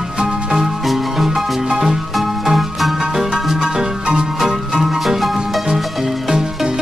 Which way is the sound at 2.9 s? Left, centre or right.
Right.